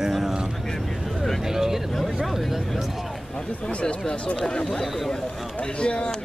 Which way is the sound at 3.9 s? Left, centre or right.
Left.